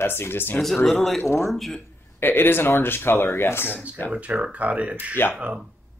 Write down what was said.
That's the existing. And is it literally orange? It is an orangish color, yes. Okay. It's kind of a terracotta-ish. Yeah.